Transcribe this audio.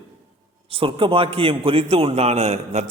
சொர்க்க பாக்கியம் குறித்து உண்டான.